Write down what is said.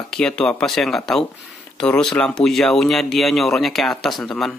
Aki atau apa saya nggak tahu. Terus lampu jauhnya dia nyoroknya ke atas teman-teman.